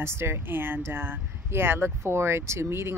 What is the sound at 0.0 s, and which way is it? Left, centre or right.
Speech, right.